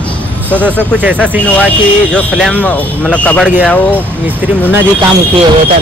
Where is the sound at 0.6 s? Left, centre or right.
Centre.